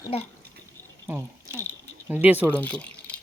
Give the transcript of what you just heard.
दे सोडून तू.